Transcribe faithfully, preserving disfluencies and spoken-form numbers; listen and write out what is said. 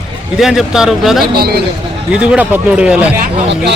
ఇదేం చెప్తారు బ్రదర్? ఇది కూడా పదమూడు వేలే.